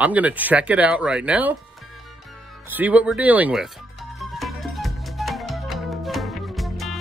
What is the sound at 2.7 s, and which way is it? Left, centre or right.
Speech, centre.